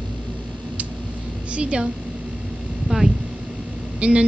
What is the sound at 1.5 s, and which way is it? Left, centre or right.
Speech, right.